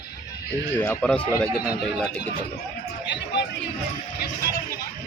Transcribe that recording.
ఇవి వ్యాపారస్తుల దగ్గరనే ఉంటాయి ఇలాంటి గిత్తలు.